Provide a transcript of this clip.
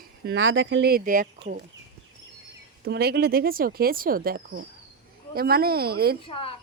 না দেখালে দেখো, তোমরা এগুলো দেখেছো, খেয়েছো? দেখো, এ মানে।